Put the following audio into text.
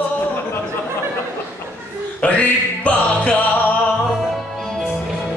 Rybaka.